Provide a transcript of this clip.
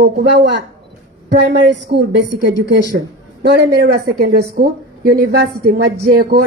Okubawa primary school basic education, n'olemererwa secondary school, university mwaggyeko.